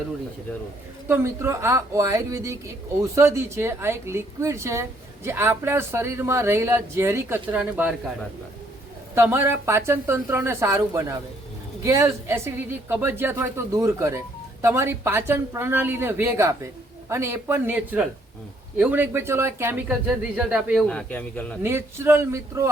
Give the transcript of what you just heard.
જરૂરી છે. જરૂર. તો મિત્રો, આ આયુર્વેદિક એક ઔષધિ છે, આ એક લિક્વિડ છે જે આપણા શરીરમાં રહેલા ઝેરી કચરાને બહાર કાઢે, તમારા પાચન તંત્રને સારું બનાવે, ગેસ, એસિડિટી, કબજિયાત હોય તો દૂર કરે, તમારી પાચન પ્રણાલીને વેગ આપે અને એ પણ નેચરલ. એવું નહીં કે ભાઈ ચલો આ કેમિકલ છે, રિઝલ્ટ આપે, એવું. કેમિકલ નથી. નેચરલ મિત્રો.